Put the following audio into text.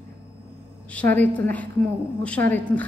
شريط نحكمو وشريط.